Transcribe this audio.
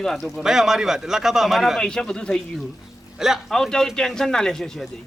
વાતો કરો. ભાઈ, અમારી વાત લખાભા, અમારી વાત. તમારા પૈસા બધું થઈ ગયું. એટલે આવું તો ટેન્શન ના લેશો છે.